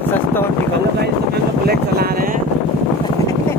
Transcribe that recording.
सस्ता और टिकाऊ। गाइस, तो हम लोग बुलेट चला रहे हैं।